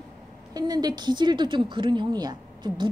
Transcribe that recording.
했는데 기질도 좀 그런 형이야. 좀.